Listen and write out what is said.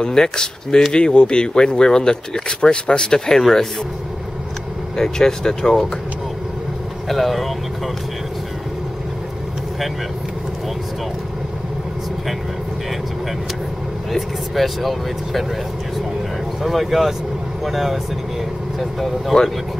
Next movie will be when we're on the express bus to Penrith. Hey, Chester, talk. Hello. We're on the coach here to Penrith. One stop. It's Penrith. Here to Penrith. It's express all the way to Penrith. Use one James. Oh my gosh, 1 hour sitting here. What?